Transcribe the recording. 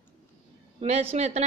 मैं इसमें इतना।